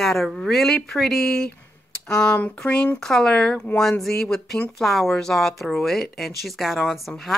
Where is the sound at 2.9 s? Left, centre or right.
Centre.